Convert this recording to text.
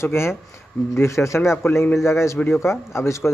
चुके हैं। डिस्क्रिप्शन में आपको लिंक मिल जाएगा इस वीडियो का। अब इसको।